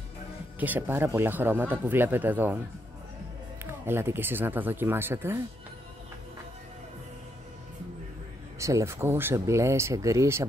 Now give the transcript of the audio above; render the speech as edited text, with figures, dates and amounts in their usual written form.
Και σε πάρα πολλά χρώματα που βλέπετε εδώ. Ελάτε κι εσείς να τα δοκιμάσετε. Σε λευκό, σε μπλε, σε γκρι, σε